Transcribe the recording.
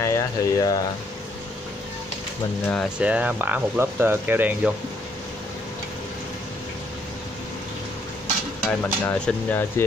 Thì mình sẽ bả một lớp keo đen vô. Đây mình xin chia.